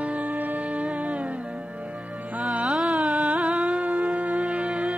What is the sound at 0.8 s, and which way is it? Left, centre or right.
Music, centre.